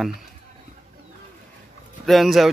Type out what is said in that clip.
Dan saya